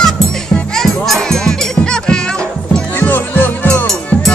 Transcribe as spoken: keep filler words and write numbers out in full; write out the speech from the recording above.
De novo, de novo, de novo.